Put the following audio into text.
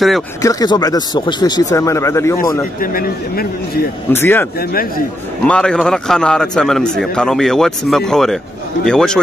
كي لقيتو بعدا السوق، واش فيه شي ثمن بعدا اليوم ولا؟ الثمن مزيان. مزيان؟ الثمن زين. Marra مثلا qa nhar-a الثمن مزيان. Qqaren-awem yehwa-d tsemma g uḥuri. Yehwa-d cwiya.